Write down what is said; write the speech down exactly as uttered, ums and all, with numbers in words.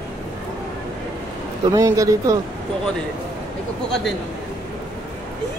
Tumingin ka dito. Upo ko din. Ay, upo ka din.